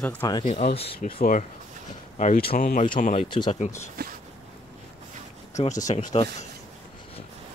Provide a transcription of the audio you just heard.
If I can find anything else before I reach home. I reach home in like 2 seconds. Pretty much the same stuff.